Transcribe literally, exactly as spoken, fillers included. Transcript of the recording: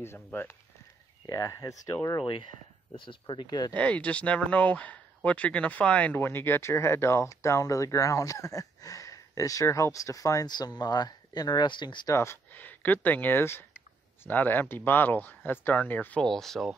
But yeah, it's still early. This is pretty good. Yeah, you just never know what you're gonna find when you get your head all down to the ground. It sure helps to find some uh, interesting stuff. Good thing is, it's not an empty bottle. That's darn near full, so.